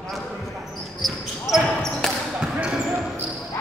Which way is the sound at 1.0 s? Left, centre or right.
Centre.